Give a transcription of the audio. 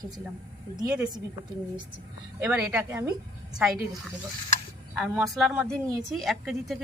রেখেছিলাম, দিয়ে রেসিপি করতে নিয়ে এসেছি। এবার এটাকে আমি সাইডে রেখে দেবো। আর মশলার মধ্যে নিয়েছি 1 কেজি থেকে।